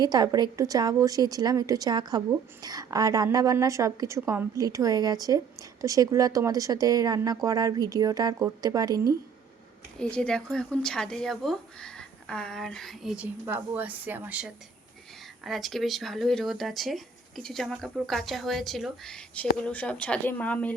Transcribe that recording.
তারপরে একটু চা বসিয়েছিলাম, একটু চা খাবো। আর রান্না বান্না সব কিছু কমপ্লিট হয়ে গেছে, তো সেগুলো আর তোমাদের সাথে রান্না করার ভিডিওটা আর করতে পারিনি। এই যে দেখো এখন ছাদে যাব, আর এই যে বাবু আসছে আমার সাথে। আর আজকে বেশ ভালোই রোদ আছে। কিছু জামা কাপড় কাচা হয়েছিল, সেগুলো সব ছাদে মা মেলে।